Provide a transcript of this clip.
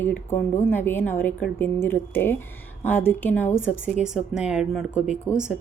ಇಟ್ಕೊಂಡು ನಾವೇನು ಅವರೆಕಾಳು ಬೆಂದಿರುತ್ತೆ ಅದಕ್ಕೆ ನಾವು ಸಬ್ಸಿಗೆ ಸೊಪ್ಪನ್ನ ಆ್ಯಡ್ ಮಾಡ್ಕೋಬೇಕು.